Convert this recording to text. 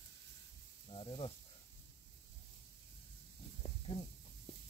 N-are rost. Când